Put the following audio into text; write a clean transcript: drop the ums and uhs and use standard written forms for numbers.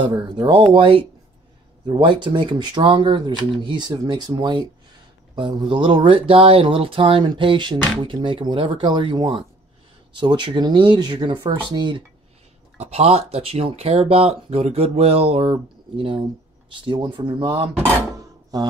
They're all white. They're white to make them stronger. There's an adhesive that makes them white. But with a little Rit dye and a little time and patience, we can make them whatever color you want. So what you're going to need is you're going to first need a pot that you don't care about. Go to Goodwill or, you know, steal one from your mom.